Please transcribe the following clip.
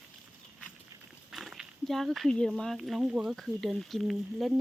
หญ้าก็คือเยอะมาก น้องวัวก็คือเดินกินเล่น